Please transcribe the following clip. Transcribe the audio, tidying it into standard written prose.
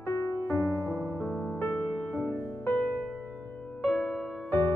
(no speech)